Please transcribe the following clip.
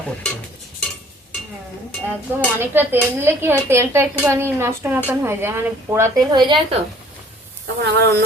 করতে হবে। হ্যাঁ, একদম অনেকটা তেল দিলে কি হয়, তেলটা একটুখানি নষ্ট মতন হয়ে যায়, মানে পোড়া তেল হয়ে যায় তো, তখন আবার অন্য।